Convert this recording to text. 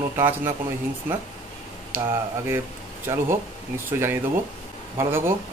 Touch না, কোনো হিংস না। তা আগে চালু হোক, নিশ্চয়ই জানিয়ে দেবো। ভালো থাকো।